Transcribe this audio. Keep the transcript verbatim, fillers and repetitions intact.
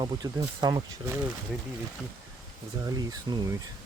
Мабуть, один з самих червивих грибів, які взагалі існують.